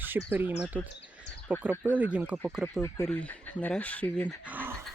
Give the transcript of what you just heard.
Ще пирій ми тут покропили, Дімка покропив пирій. Нарешті він.